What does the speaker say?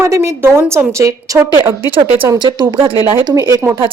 मध्ये मी 2 चमचे छोटे, अगदी छोटे चमचे तूप घातलेलं आहे. तुम्ही एक मोठा